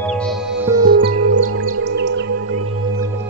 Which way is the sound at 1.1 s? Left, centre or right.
Right.